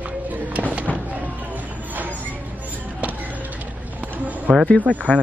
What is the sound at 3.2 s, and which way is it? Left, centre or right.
Vehicle, right.